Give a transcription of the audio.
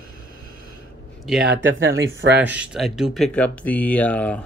Yeah, definitely fresh. I do pick up the